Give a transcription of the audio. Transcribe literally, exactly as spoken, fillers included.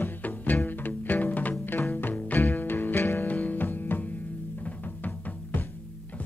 (no speech)